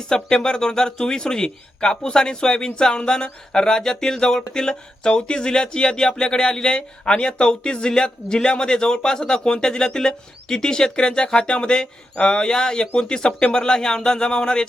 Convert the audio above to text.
September 2024 रोजी कापूस आणि सोयाबीनचं अनुदान राज्यातील जवळपास 34 जिल्ह्याची यादी आपल्याकडे आलेली आहे आणि या 34 जिल्ह्यामध्ये जवळपास आता कोणत्या जिल्ह्यातील किती शेतकऱ्यांच्या खात्यामध्ये या 29 सप्टेंबरला हे अनुदान जमा होणार.